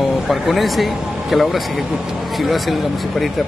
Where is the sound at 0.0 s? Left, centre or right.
Centre.